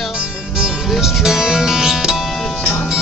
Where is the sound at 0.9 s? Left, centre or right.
Centre.